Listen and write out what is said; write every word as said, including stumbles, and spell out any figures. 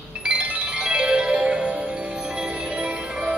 (no speech)